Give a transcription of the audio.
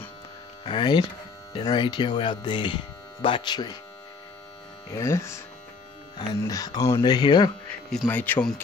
Alright, then right here we have the battery. Yes, and on here is my chunky.